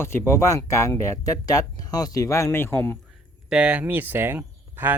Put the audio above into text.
สิบ่วางกลางแดดจัดๆ เฮาสิวางในฮ่ม แต่มีแสงผ่าน